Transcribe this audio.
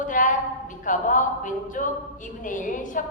Drop recover 왼쪽 2분의 1.